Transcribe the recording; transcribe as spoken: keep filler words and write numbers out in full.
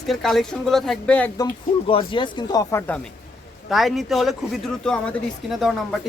আজকের কালেকশনগুলো থাকবে একদম ফুল গর্জিয়াস, কিন্তু অফার দামে। তাই নিতে হলে খুবই দ্রুত আমাদের স্ক্রিনে দেওয়া নাম্বারটি।